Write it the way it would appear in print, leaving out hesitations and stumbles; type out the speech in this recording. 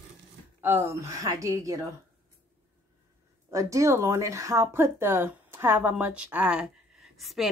I did get a deal on it. I'll put the however much I spent.